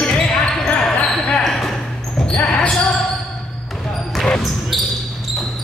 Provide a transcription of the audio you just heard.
Active hands, active hands. Yeah, hands up.